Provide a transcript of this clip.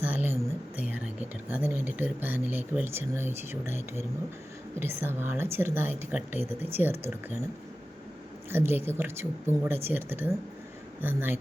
മസാല ഒന്ന് തയ്യാറാക്കിയിട്ടെടുക്കുക. അതിന് വേണ്ടിയിട്ട് ഒരു പാനിലേക്ക് വെളിച്ചെണ്ണ ഒഴിച്ച് ചൂടായിട്ട് വരുമ്പോൾ ഒരു സവാള ചെറുതായിട്ട് കട്ട് ചെയ്തത് ചേർത്ത് കൊടുക്കുകയാണ്. അതിലേക്ക് കുറച്ച് ഉപ്പും കൂടെ ചേർത്തിട്ട് നന്നായിട്ട്.